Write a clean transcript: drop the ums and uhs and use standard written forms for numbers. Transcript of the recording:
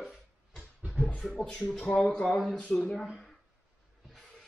25-30 grader hele tiden der.